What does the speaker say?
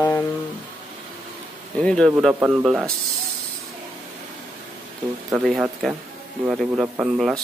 Ini 2018. Tuh terlihat kan 2018.